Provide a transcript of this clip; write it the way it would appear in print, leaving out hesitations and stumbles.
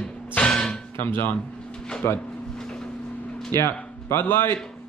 Sign comes on. But yeah, Bud Light.